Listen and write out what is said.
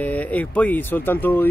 E poi soltanto